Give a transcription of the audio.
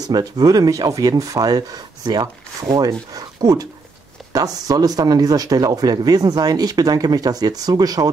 Mit. Würde mich auf jeden Fall sehr freuen. Gut, das soll es dann an dieser Stelle auch wieder gewesen sein. Ich bedanke mich, dass ihr zugeschaut